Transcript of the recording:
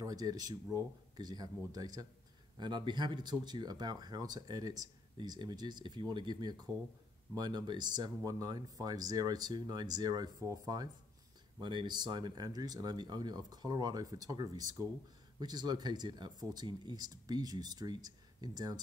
Idea to shoot RAW because you have more data. And I'd be happy to talk to you about how to edit these images. If you want to give me a call, my number is 719-502-9045. My name is Simon Andrews and I'm the owner of Colorado Photography School, which is located at 14 East Bijou Street in downtown.